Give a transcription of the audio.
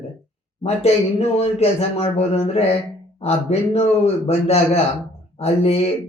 ಮತ್ತು ಇನ್ನೂ ಒಂದು ಕೆಲಸ ಮಾಡ್ಬೋದು ಅಂದರೆ, ಆ ಬೆನ್ನು ಬಂದಾಗ ಅಲ್ಲಿ.